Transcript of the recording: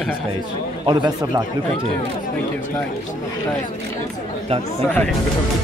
Stage. All the best of luck. Look at you. Thank you. Thanks. Thanks. Thank you.